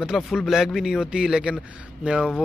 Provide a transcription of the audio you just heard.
मतलब full black भी नहीं होती, लेकिन वो।